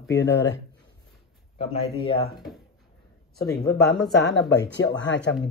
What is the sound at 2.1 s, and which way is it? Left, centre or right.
Speech, left.